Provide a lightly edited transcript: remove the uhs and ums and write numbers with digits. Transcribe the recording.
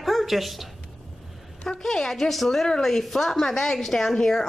Purchased. Okay, I just literally flopped my bags down here.